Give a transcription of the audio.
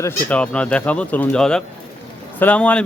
সেটাও আপনারা দেখাবো। চলুন যাওয়া যাক। সালামু আলাইকুম।